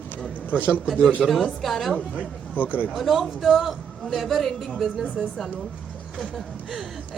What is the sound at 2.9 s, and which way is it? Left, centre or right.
A man's voice, centre.